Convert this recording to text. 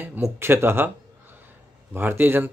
मुख्यतः भारतीय जनता।